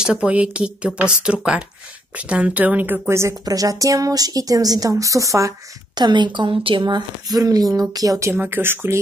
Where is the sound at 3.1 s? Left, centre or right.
Right.